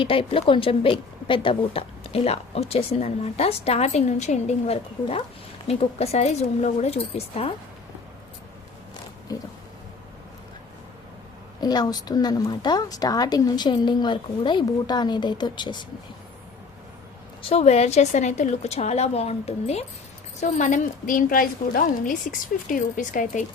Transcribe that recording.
ఈ టైప్లో కొంచెం పెద్ద బూట ఇలా వచ్చేసింది అనమాట. స్టార్టింగ్ నుంచి ఎండింగ్ వరకు కూడా మీకు ఒక్కసారి జూమ్లో కూడా చూపిస్తా. ఇదో ఇలా వస్తుందన్నమాట. స్టార్టింగ్ నుంచి ఎండింగ్ వరకు కూడా ఈ బూటా అనేది అయితే వచ్చేసింది. సో వేర్ చేస్తేనైతే లుక్ చాలా బాగుంటుంది. సో మనం దీని ప్రైస్ కూడా ఓన్లీ 650 రూపీస్కి అయితే.